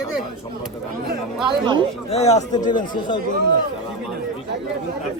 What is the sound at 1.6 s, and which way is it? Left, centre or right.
Speech, centre.